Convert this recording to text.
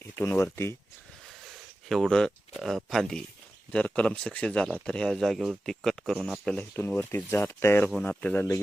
इथून वरती एवढं फांदी जर कलम सक्सेस झाला तर ह्या जागेवरती कट करून आपल्याला इथून वरती झाड तयार होऊन आपल्याला लगेच.